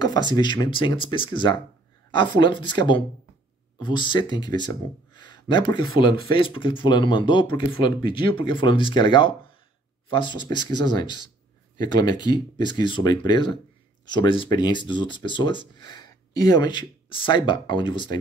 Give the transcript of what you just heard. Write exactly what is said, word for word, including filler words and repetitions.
Faça investimento sem antes pesquisar. Ah, fulano disse que é bom. Você tem que ver se é bom. Não é porque fulano fez, porque fulano mandou, porque fulano pediu, porque fulano disse que é legal. Faça suas pesquisas antes. Reclame Aqui, pesquise sobre a empresa, sobre as experiências das outras pessoas e realmente saiba aonde você está.